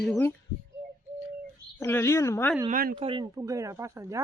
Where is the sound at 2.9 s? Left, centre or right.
Right.